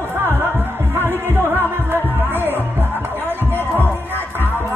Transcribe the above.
ห้าแล้วห้าลิเกช่องห้าแม่งเลย นี่เจอลิเกช่องนี้น่าจับ